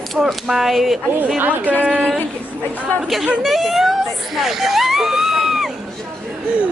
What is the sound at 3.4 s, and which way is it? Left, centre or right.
A man's voice, centre.